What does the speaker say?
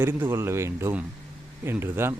தெரிந்து கொள்ள வேண்டும் என்றுதான்.